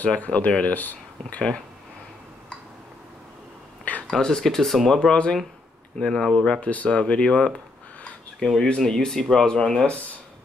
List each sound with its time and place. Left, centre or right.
0.0 s speech: left
4.1 s speech: centre
5.9 s speech: centre
6.6 s speech: left
8.6 s speech: centre